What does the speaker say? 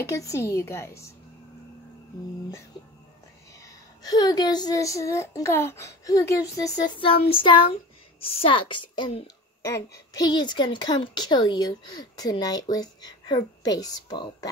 I can see you guys. Who gives this a thumbs down? Sucks. And Piggy's gonna come kill you tonight with her baseball bat.